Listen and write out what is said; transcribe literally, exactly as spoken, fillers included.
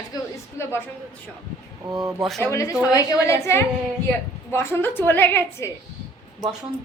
আজকে স্কুলে বসন্ত উৎসব। ও বসন্ত বলেছে, সবাইকে বলেছে ইয়ে, বসন্ত চলে গেছে। বসন্ত।